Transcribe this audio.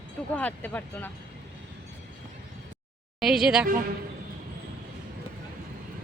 একটুকু হাঁটতে পারতো না। এই যে দেখো।